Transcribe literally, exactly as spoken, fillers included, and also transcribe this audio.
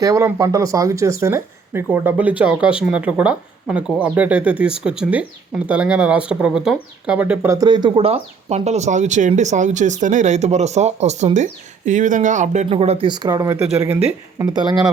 కేవలం పంటలు సాగు చేస్తేనే మీకు డబ్బులు ఇచ్చే అవకాశం ఉన్నట్లు కూడా మనకు అప్డేట్ అయితే తీసుకొచ్చింది మన తెలంగాణ రాష్ట్ర ప్రభుత్వం. కాబట్టి ప్రతి రైతు కూడా పంటలు సాగు చేయండి, సాగు చేస్తేనే రైతు భరోసా వస్తుంది. ఈ విధంగా అప్డేట్ను కూడా తీసుకురావడం అయితే జరిగింది మన తెలంగాణ.